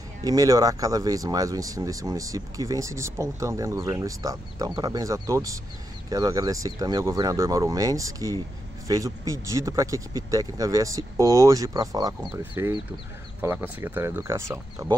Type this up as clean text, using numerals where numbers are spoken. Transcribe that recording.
E melhorar cada vez mais o ensino desse município que vem se despontando dentro do governo do estado. Então, parabéns a todos. Quero agradecer aqui também ao governador Mauro Mendes, que fez o pedido para que a equipe técnica viesse hoje para falar com o prefeito, falar com a Secretaria de Educação, tá bom?